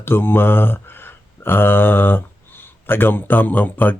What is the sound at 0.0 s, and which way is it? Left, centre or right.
Speech, left.